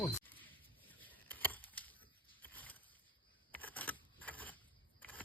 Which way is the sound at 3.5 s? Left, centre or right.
Centre.